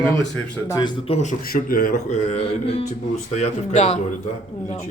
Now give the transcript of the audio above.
Змінилося і все. Це із-за того, щоб що, типу, стояти в коридорі, да? Да.